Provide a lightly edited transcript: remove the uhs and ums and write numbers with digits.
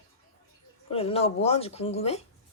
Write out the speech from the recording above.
그래, 누나가 뭐 하는지 궁금해?